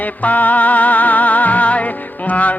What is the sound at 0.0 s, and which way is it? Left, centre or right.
Music, left.